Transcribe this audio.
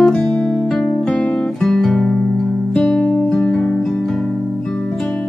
(no speech)